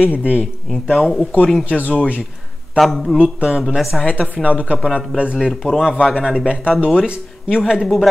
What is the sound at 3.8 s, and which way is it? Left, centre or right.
Speech, centre.